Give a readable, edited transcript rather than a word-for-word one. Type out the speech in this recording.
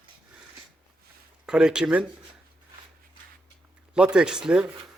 Kalekim'in lateksli.